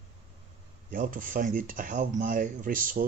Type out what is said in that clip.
You have to find it. I have my resource.